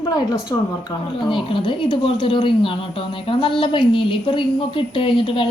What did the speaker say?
ആയിട്ടുള്ള സ്റ്റോൺ വർക്കാണ് കേട്ടോ വന്നേക്കണത്. ഇതുപോലത്തെ ഒരു റിംഗ് ആണ് കേട്ടോ വന്നേക്കണത്. നല്ല ഭംഗിയില്ലേ? ഇപ്പോൾ റിംഗ് ഒക്കെ ഇട്ട് കഴിഞ്ഞിട്ട്.